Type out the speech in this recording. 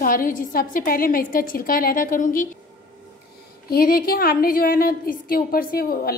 रही हूँ जी। सबसे पहले मैं इसका छिलका अलहदा करूँगी। ये देखिए हमने जो है ना इसके ऊपर से।